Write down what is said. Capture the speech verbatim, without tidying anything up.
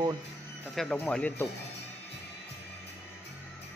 Cho phép đóng mở liên tục.